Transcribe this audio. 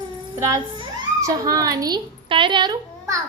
तर आज चहा आणि काय रे आरू?